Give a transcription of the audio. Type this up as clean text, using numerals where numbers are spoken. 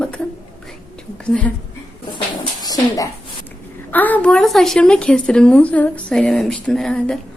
Bakın. Çok güzel. Şimdi. Aa, bu arada saçlarımı da kestirdim. Bunu söylememiştim herhalde.